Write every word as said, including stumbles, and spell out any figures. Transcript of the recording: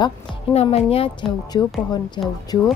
Ini namanya jaujo, pohon jaujo.